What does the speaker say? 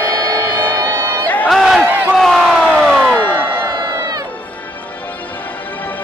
Elfsborg!